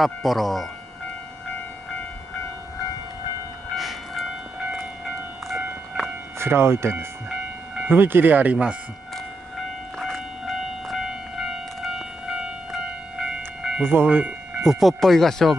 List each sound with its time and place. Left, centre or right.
0.0 s speech: centre
3.7 s train: centre
6.3 s speech: right; by 8.7 s centre
9.9 s train: centre
13.8 s speech: right
14.7 s speech: centre